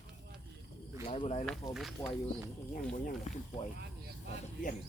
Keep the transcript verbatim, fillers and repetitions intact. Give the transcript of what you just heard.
หลายบ่หลายแล้วเขาบ่ปล่อยอยู่นี่มันก็ยังบ่ยังดอกคุณปล่อยปลาตะเพียน